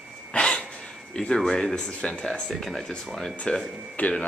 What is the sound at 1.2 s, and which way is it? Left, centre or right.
Speech, centre.